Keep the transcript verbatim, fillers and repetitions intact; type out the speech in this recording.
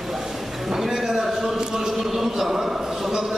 Bugüne kadar sorup soruşturduğum zaman sokakta